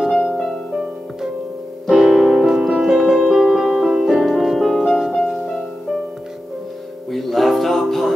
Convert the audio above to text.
We left our